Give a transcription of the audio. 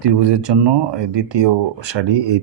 ত্রিভুজের জন্য দ্বিতীয় সারি এই।